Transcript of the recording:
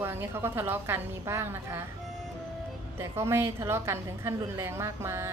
เงี้ยเขาก็ทะเลาะกันมีบ้างนะคะ แต่ก็ไม่ทะเลาะกันถึงขั้นรุนแรงมากมาย